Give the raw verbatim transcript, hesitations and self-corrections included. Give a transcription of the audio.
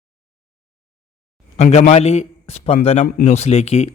അങ്കമാലി സ്പന്ദനം ന്യൂസിലേക്ക്.